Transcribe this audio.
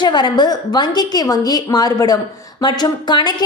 வரம்பு வங்கிக்கு வங்கி மாறுபடும் மற்றும் கணக்கின்.